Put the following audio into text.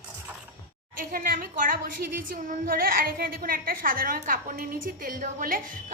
এখানে আমি কড়া বসিয়ে দিয়েছি উনুন ধরে। আর এখানে দেখুন একটা সাদা রঙের কাপড় নিয়ে নিয়েছি তেল দেবো বলে।